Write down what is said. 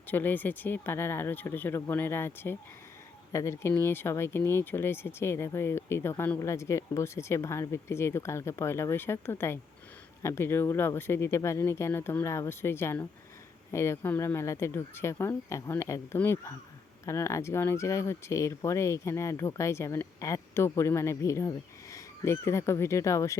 চলে এসেছি। পাড়ার আরও ছোটো ছোটো বোনেরা আছে, তাদেরকে নিয়ে সবাইকে নিয়েই চলে এসেছি। এই দেখো এই দোকানগুলো আজকে বসেছে ভাঁড় বিক্রি, যেহেতু কালকে পয়লা বৈশাখ তো তাই। আর ভিডিওগুলো অবশ্যই দিতে পারিনি কেন তোমরা অবশ্যই জানো। এই দেখো আমরা মেলাতে ঢুকছি এখন, এখন একদমই ফাঁকা, কারণ আজকে অনেক জায়গায় হচ্ছে, এরপরে এখানে আর ঢোকাই যাবে না, এত পরিমাণে ভিড় হবে। দেখতে থাকো ভিডিওটা অবশ্যই।